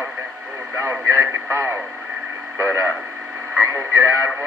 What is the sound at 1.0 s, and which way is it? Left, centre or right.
Speech, right.